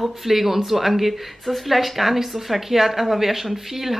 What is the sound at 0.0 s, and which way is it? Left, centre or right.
Speech, centre.